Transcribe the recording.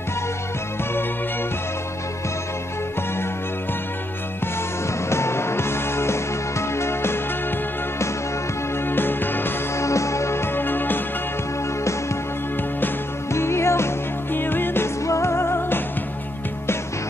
Here in this world.